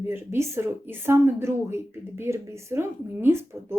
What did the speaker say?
Бісеру, і саме другий підбір бісеру мені сподобався.